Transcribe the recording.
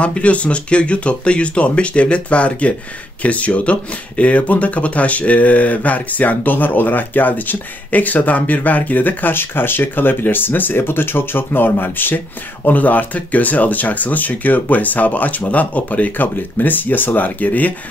Biliyorsunuz ki YouTube'da %15 devlet vergi kesiyordu. Bunda kabotaj vergisi yani dolar olarak geldiği için ekstradan bir vergiyle de karşı karşıya kalabilirsiniz. Bu da çok çok normal bir şey. Onu da artık göze alacaksınız. Çünkü bu hesabı açmadan o parayı kabul etmeniz yasalar gereği.